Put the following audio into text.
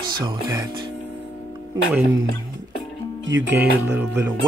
So that when you gain a little bit of